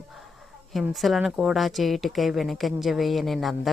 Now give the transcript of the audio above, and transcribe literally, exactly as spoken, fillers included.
హింసలను కూడా చేయుటకై వెనుకంజ వేయని నంద.